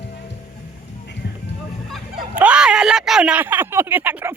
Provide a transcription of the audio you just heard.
Ay, hala ka na. Mo ginakro.